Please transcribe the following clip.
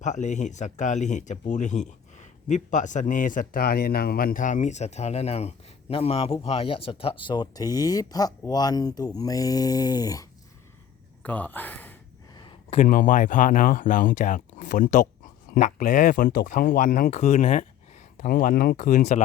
พะเลหิสักกาลิหิจปูลิหิ วิปปสเนสัตตาเนนังวันทามิสัทธาละนังนะมาพุพายะสัทธโสถีพระวันตุเม ก็ ขึ้นมาไหว้พระเนาะหลังจากฝนตกหนักเลยฝนตกทั้งวันทั้งคืนนะฮะ ทั้งวันทั้งคืนสลับ